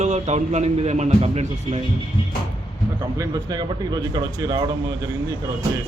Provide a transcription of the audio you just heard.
Town planning మీద ఏమన్నా complaints వస్తున్నాయి? కంప్లైంట్లు వచ్చినాయి కాబట్టి ఈరోజు ఇక్కడ వచ్చి రావడం జరిగింది. ఇక్కడ వచ్చి.